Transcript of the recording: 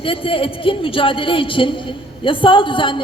Şiddete etkin mücadele için yasal düzenleme.